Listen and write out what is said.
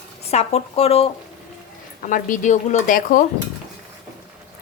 Support করো, আমার ভিডিওগুলো দেখো।